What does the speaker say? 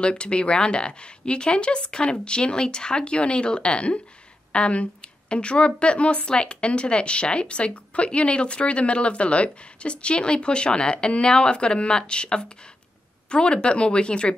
Loop to be rounder. You can just kind of gently tug your needle in and draw a bit more slack into that shape. So put your needle through the middle of the loop, just gently push on it, and now I've got I've brought a bit more working through.